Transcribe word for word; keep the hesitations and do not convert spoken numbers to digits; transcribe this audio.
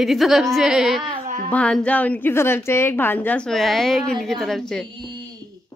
मेरी तरफ से भांजा, उनकी तरफ से एक भांजा सोया है, एक इनकी तरफ से।